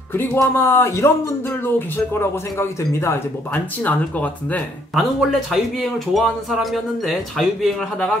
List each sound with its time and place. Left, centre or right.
0.1 s speech: left
3.5 s speech: left
4.9 s speech: centre